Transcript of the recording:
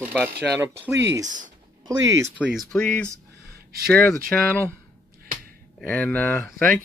About the channel, please, please, please, please share the channel. And thank